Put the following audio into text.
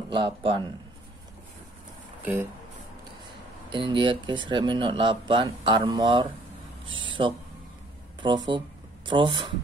8. Oke. Ini dia case Redmi Note 8 Armor Shockproof.